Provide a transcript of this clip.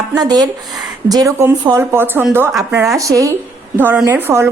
আপনাদের যেরকম ফল পছন্দ আপনারা সেই ধরনের ফল।